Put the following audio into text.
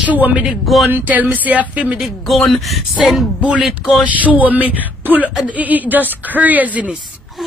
Show me the gun, tell me say I feel me the gun, send bullet, come show me, pull, it just craziness.